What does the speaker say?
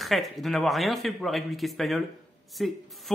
Traître et de n'avoir rien fait pour la République espagnole, c'est faux.